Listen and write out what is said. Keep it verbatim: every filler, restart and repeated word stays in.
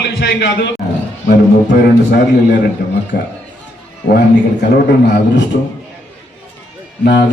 విషయం కాదు. మరి ముప్పై రెండు సార్లు వెళ్ళారంట మక్కా. వారిని ఇక్కడ కలవటం నా అదృష్టం. నా.